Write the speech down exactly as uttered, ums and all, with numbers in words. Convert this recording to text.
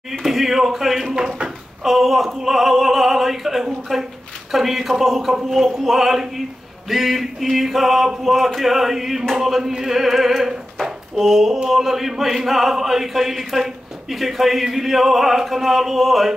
I o Kailua, au aku la o alala i ka ehu kai, kani ka pahu kapu o kuali'i, lili i ka pua kea i Mololani e. O lali mai nā wa'a i kai likai, i ke kai wili o a kana loa.